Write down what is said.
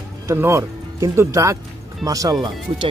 এটা নর, কিন্তু ডাক মাশাআল্লাহ।